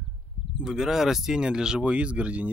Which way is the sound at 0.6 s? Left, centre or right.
Centre.